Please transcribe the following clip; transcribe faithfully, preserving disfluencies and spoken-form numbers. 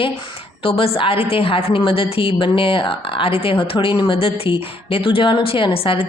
તો બસ આ રીતે હાથની મદદથી બંને આ રીતે હથોડીની મદદથી લેતું જવાનું છે અને સારી.